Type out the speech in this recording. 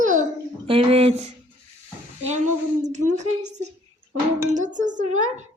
Evet. Ama bunu karıştır. Ama bunda tuzu var.